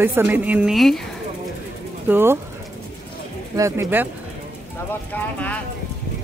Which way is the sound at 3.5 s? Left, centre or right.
Centre.